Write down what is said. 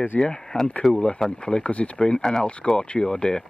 Easier and cooler, thankfully, because it's been an El Scorchio day.